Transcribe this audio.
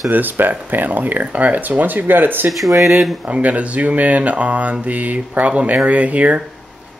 To this back panel here. Alright, so once you've got it situated, I'm going to zoom in on the problem area here.